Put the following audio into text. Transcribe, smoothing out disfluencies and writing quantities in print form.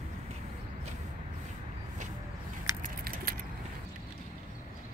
(no speech)